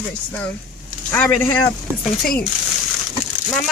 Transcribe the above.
So I already have some tea. My